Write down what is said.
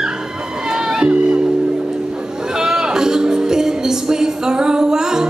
I've been this way for a while.